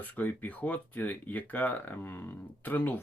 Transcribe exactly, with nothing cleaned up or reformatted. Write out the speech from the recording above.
Морської піхоти, яка ем, тренувала.